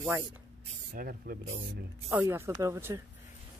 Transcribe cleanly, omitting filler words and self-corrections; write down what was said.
White. I gotta flip it over anyway. Oh, you gotta flip it over too?